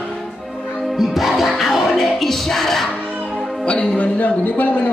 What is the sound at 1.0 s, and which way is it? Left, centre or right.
Music, centre.